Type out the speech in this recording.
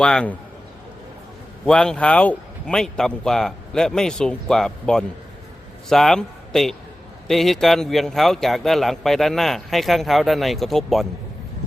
วางเท้าไม่ต่ำกว่าและไม่สูงกว่าบอล 3. เตะ เตะคือการเหวี่ยงเท้าจากด้านหลังไปด้านหน้าให้ข้างเท้าด้านในกระทบบอล